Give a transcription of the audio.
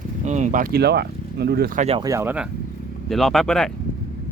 ปลากินแล้วอ่ะมันดูเดือดเขย่าเขย่าแล้วน่ะ เดี๋ยวรอแป๊บก็ได้